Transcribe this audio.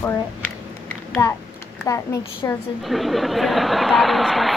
For it. That makes sure the batteries don't.